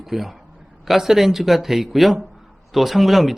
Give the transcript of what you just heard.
있고요. 가스레인지가 돼 있고요. 또 상부장.